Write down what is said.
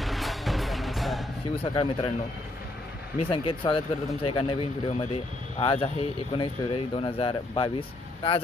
नमस्कार, शिवसकाळ मित्रांनो, मी संकेत स्वागत करतो तुमच्या एका नवीन व्हिडिओमध्ये. आज आहे 19 फेब्रुवारी 2022. आज.